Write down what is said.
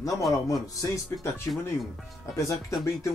Na moral, mano, sem expectativa nenhuma. Apesar que também tem